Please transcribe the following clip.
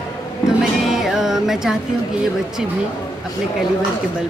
तो मैं चाहती हूँ कि ये बच्चे भी अपने कैलिबर के बल।